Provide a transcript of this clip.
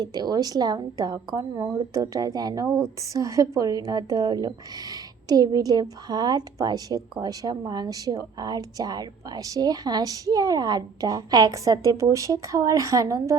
খেতে বসলাম, তখন মুহূর্তটা যেন উৎসবে পরিণত হলো। টেবিলে ভাত, পাশে কষা মাংস, আর চারপাশে হাসি আর আড্ডা। একসাথে বসে খাওয়ার আনন্দ।